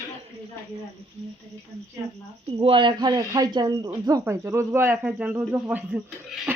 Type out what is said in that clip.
रात्री जागी झाली मी तरी पण 4ला. गोळ्या खायच्या आणि रोज झोपायचं, रोज गोळ्या खायच्या आणि रोज झोपायचं.